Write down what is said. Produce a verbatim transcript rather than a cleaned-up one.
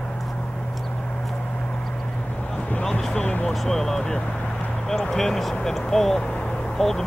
And I'll just fill in more soil out here. The metal pins and the pole hold the